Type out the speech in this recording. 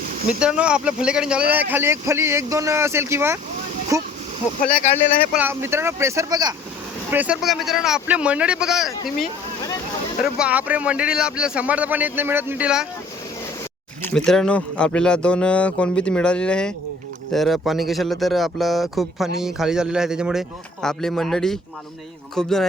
मित्रांनो, आपलं फले काढून झालेलं आहे. खाली एक फली, एक दोन असेल किंवा खूप फल्या काढलेल्या आहे. पण मित्रांनो, प्रेशर बघा, प्रेशर बघा मित्रांनो. आपले मंडळी बघा तुम्ही. अरे बापरे, मंडळीला आपल्याला सांभाळता पण येत नाही मिळत नीटीला. मित्रांनो, आपल्याला दोन कोणबीत मिळालेले आहे. तर पाणी कशाला, तर आपला खूप पाणी खाली झालेलं आहे, त्याच्यामुळे आपली मंडळी खूप जण.